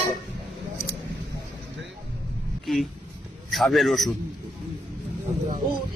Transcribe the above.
কি সাপের ওষুধ।